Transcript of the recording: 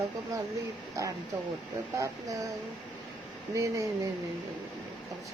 เราก็มารีบอ่านโจทย์ด้วยแป๊บหนึ่ง นี่นี่นี่นี่นี่ต้อง